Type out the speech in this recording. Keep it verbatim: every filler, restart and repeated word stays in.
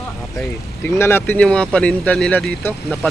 Okay. Tingnan natin yung mga paninda nila dito.